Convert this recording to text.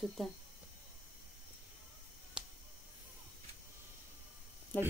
Tuta.